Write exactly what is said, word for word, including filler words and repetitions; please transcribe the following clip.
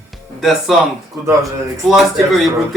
Десант. Куда вже В пластиковій.